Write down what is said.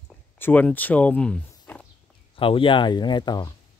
ชวนชม เขาใหญ่ยังไงต่อ